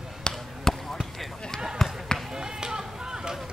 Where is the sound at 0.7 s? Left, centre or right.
Centre.